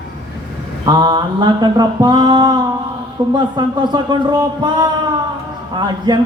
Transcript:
ಅಲ್ಲ ಕಣ್ರಪ್ಪ, ತುಂಬಾ ಸಂತೋಷ ಕಣ್ರು ಅಪ್ಪ.